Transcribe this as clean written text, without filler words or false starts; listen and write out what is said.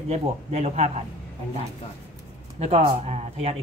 ได้บวกได้ลบ5,000 โอ้ my god แล้วก็ทายาท